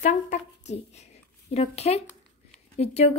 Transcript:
쌍딱지 이렇게 이쪽은.